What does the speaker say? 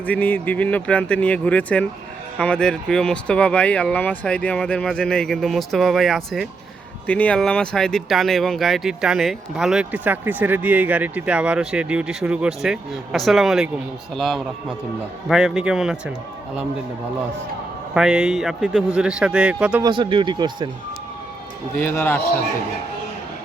যিনি বিভিন্ন প্রান্তে নিয়ে ঘুরেছেন, আমাদের প্রিয় মোস্তফা ভাই। আল্লামা সাঈদী আমাদের মাঝে নেই, কিন্তু মোস্তফা ভাই আছে। তিনি আল্লামা সাঈদীর টানে এবং গাড়িটির টানে ভালো একটি চাকরি ছেড়ে দিয়ে এই গাড়িটিতে আবারও সে ডিউটি শুরু করছে। আসসালামু আলাইকুম। সালাম রহমতুল্লাহ। ভাই, আপনি কেমন আছেন? আলহামদুলিল্লাহ ভালো আছি। ভাই, এই আপনি তো হুজুরের সাথে কত বছর ডিউটি করছেন? 2008 সাল থেকে।